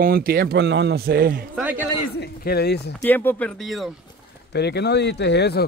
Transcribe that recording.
Un tiempo, no sé. ¿Sabe qué le dice? ¿Qué le dice? Tiempo perdido. Pero es que no dijiste eso.